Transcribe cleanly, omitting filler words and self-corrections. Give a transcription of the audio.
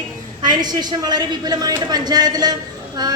അതിനുശേഷം വളരെ വിപുലമായിട്ട് പഞ്ചായത്തിൽ.